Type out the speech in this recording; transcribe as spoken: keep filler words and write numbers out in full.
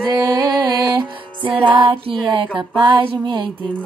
Será que é capaz de me entender?